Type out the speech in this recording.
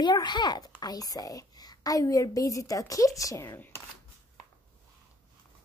Your head, I say. I will visit the kitchen.